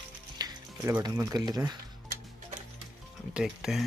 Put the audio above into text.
पहले बटन बंद कर लेते हैं, देखते हैं।